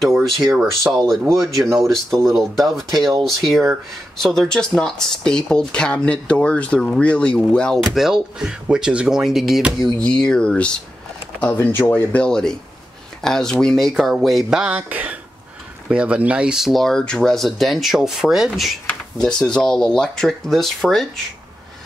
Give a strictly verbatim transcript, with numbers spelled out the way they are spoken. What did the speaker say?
Doors here are solid wood. You notice the little dovetails here. So they're just not stapled cabinet doors. They're really well built, which is going to give you years of enjoyability. As we make our way back, we have a nice large residential fridge. This is all electric, this fridge.